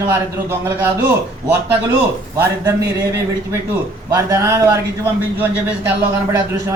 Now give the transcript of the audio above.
వారిద్దరు దొంగలు కాదు, వర్తకులు. వారిద్దరిని రేపే విడిచిపెట్టు, వారి ధనాన్ని వారికి ఇచ్చి పంపించు అని చెప్పేసి కల్లో కనబడి అదృశ్యం.